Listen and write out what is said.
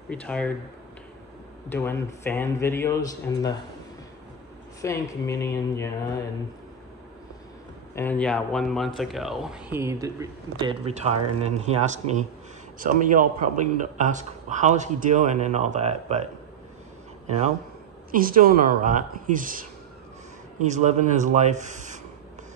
Retired doing fan videos in the fan community, and yeah, 1 month ago he did retire, and then he asked me, some of y'all probably ask, how is he doing and all that, but you know, he's doing all right. He's living his life.